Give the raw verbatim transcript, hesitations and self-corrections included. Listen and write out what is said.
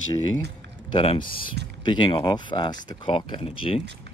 That I'm speaking of as the cock energy.